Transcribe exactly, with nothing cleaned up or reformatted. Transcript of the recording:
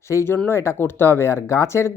সেই জন্য এটা করতে হবে। আর গাছের।